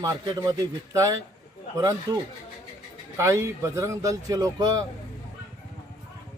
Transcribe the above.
मार्केटमध्ये विकताय, परंतु काही बजरंग दलचे लोक.